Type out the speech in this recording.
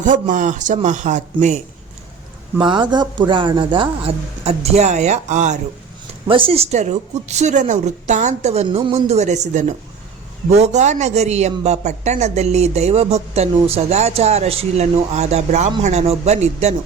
ಮಾಘಮಾಸ ಮಹಾತ್ಮೆ. ಮಾಘ ಪುರಾಣದ ಅಧ್ಯಾಯ 6. ವಸಿಷ್ಠರು ಕುತ್ಸುರನ ವೃತ್ತಾಂತವನ್ನು ಮುಂದುವರೆಸಿದನು. ಭೋಗಾನಗರಿ ಎಂಬ ಪಟ್ಟಣದಲ್ಲಿ ದೈವಭಕ್ತನೂ ಸದಾಚಾರಶೀಲನೂ ಆದ ಬ್ರಾಹ್ಮಣನೊಬ್ಬನಿದ್ದನು.